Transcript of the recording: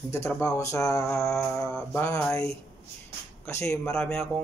Nagtatrabaho sa bahay kasi marami akong